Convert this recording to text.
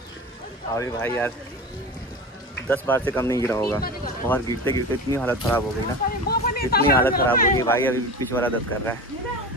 अभी भाई यार 10 बार से कम नहीं गिरा होगा, और गिरते गिरते इतनी हालत ख़राब हो गई ना, इतनी हालत ख़राब हो गई भाई, अभी पिछवाड़ा दर्द कर रहा है।